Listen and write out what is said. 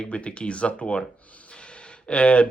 Якби такий затор.